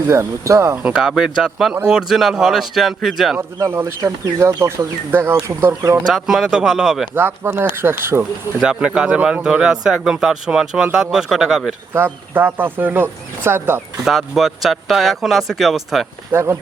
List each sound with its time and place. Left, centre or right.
0.1 s speech: right
0.8 s speech: centre
3.6 s speech: right
6.1 s speech: centre
7.2 s speech: right
8.2 s speech: centre
11.9 s speech: right
14.0 s speech: centre
16.3 s speech: right